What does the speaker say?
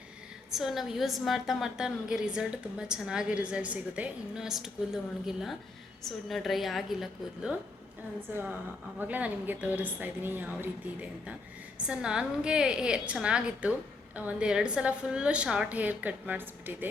So ನಾವು use ಮಾಡ್ತಾ ಮಾಡ್ತಾ ನಮಗೆ ರಿಸಲ್ಟ್ ತುಂಬ ಚೆನ್ನಾಗಿ ರಿಸಲ್ಟ್ ಸಿಗುತ್ತೆ. ಇನ್ನೂ ಅಷ್ಟು ಕೂದಲು ಒಣಗಿಲ್ಲ, ಸೊ ಇನ್ನೂ ಡ್ರೈ ಆಗಿಲ್ಲ ಕೂದಲು. ಸೊ ಆವಾಗಲೇ ನಾನು ನಿಮಗೆ ತೋರಿಸ್ತಾ ಇದ್ದೀನಿ ಯಾವ ರೀತಿ ಇದೆ ಅಂತ. ಸೊ ನನಗೆ ಹೇರ್ ಚೆನ್ನಾಗಿತ್ತು. ಒಂದು ಎರಡು ಸಲ full short hair cut ಮಾಡಿಸ್ಬಿಟ್ಟಿದ್ದೆ.